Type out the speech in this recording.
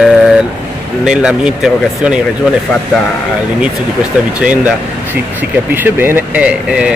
Nella mia interrogazione in regione fatta all'inizio di questa vicenda si capisce bene, è